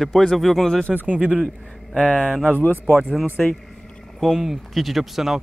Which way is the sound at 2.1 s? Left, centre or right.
Centre.